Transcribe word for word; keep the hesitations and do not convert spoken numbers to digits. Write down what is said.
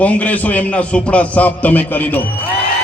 કોંગ્રેસ હોય, એમના સુપડા સાફ તમે કરી દો.